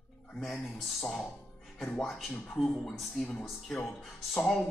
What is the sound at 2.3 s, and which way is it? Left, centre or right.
Speech, left.